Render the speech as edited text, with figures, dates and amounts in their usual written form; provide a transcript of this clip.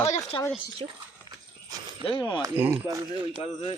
আওয়াজ আসছে, আওয়াজ আসছে, চুপ। দেখিস মামা, এই পাশে ওই পাশে।